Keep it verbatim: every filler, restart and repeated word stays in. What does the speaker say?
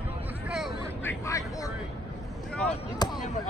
Let's go. Where's Big Mike Horton? Oh, get the camera.